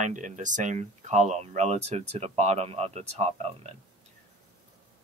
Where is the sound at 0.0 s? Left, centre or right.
Right.